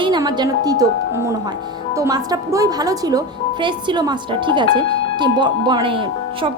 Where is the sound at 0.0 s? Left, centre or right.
Centre.